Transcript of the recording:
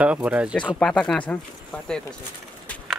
यसको पाता कहाँ छ? पाता यता छ।